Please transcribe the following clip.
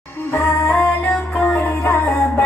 ভালো কইরা।